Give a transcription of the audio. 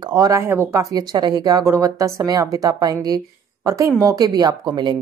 Aura है वो काफी अच्छा रहेगा, गुणवत्ता समय आप बिता पाएंगे और कई मौके भी आपको मिलेंगे।